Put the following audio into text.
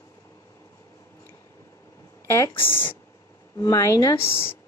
X minus.